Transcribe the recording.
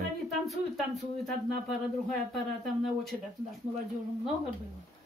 Они танцуют, танцуют, одна пара, другая пара, там на очередь, у нас молодежи много было.